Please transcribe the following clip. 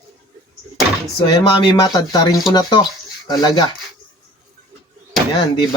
So ayan mga mima, tadtarin ko na to. Talaga. Yan, di ba?